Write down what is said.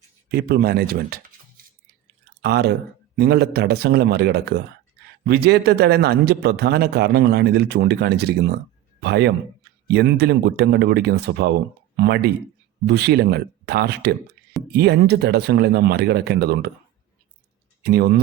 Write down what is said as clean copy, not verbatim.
People management. 6, നിങ്ങളുടെ തടസ്സങ്ങളെ മറികടക്കുക. വിജയത്തെ തടയുന്ന 5 പ്രധാന കാരണങ്ങളാണ് ഇതിൽ ചൂണ്ടിക്കാണിച്ചിരിക്കുന്നത്. ഭയം, എന്തിലും കുറ്റം കണ്ടുപിടിക്കുന്ന സ്വഭാവം, മടി, ദുശീലങ്ങൾ, ധാർഷ്ട്യം. ഈ 5 തടസ്സങ്ങളെ നാം മറികടക്കേണ്ടതുണ്ട്. ഇനി ഒന്ന്.